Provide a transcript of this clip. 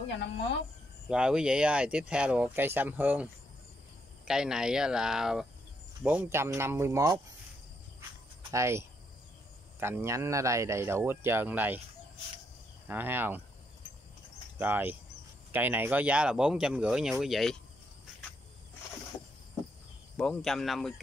451. Rồi quý vị ơi, tiếp theo là một cây sam hương. Cây này là 451. Đây, cành nhánh ở đây đầy đủ hết trơn đây. Đó, thấy không? Rồi, cây này có giá là 450 nha quý vị. 450.